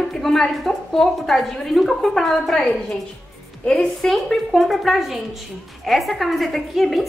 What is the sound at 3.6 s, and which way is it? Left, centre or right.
Speech, centre.